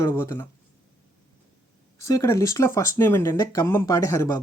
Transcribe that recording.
చూడబోతున్నాం. సో ఇక్కడ లిస్ట్లో ఫస్ట్ నేమ్ ఏంటంటే కంభంపాటి హరిబాబు.